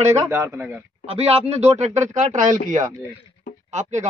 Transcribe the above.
पड़ेगा? सिद्धार्थनगर। अभी आपने दो ट्रैक्टर का ट्रायल किया आपके गाँव।